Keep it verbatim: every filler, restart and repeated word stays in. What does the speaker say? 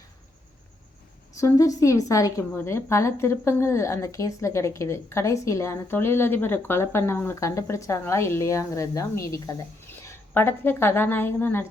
சுந்தர்சியை விசாரிக்கும் போது பல திருப்பங்கள் அந்த கேஸில் கிடைக்கிது. கடைசியில் அந்த தொழிலதிபரை கொலை பண்ணவங்களை கண்டுபிடிச்சாங்களா இல்லையாங்கிறது தான் மீதி கதை. படத்தில் கதாநாயகனாக நடிச்ச.